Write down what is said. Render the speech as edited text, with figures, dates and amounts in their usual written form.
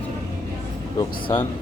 Yok, sen.